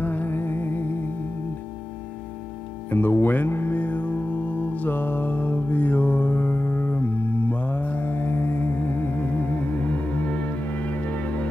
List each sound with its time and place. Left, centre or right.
0.0 s music: left
2.9 s music: left